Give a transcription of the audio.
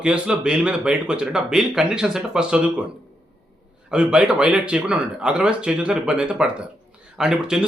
కేసులో బెయిల్ మీద బయటకు వచ్చారంటే ఆ బెయిల్ కండిషన్స్ అంటే ఫస్ట్ చదువుకోండి, అవి బయట వైలేట్ చేయకుండా ఉండండి. అదర్వైజ్ చేతులతో ఇబ్బంది అయితే పడతారు. అండ్ ఇప్పుడు చందు.